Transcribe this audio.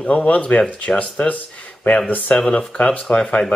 Of Wands, we have Justice, we have the Seven of Cups clarified by